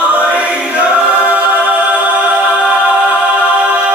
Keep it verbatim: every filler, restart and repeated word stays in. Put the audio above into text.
Bây giờ.